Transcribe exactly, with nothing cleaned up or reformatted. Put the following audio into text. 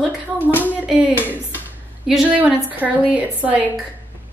Look how long it is. Usually when it's curly, it's like